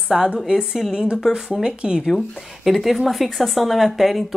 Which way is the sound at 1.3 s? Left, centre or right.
Centre.